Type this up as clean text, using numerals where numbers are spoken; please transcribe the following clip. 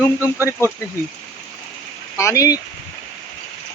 দুম দুম করে পড়তেছি পানি।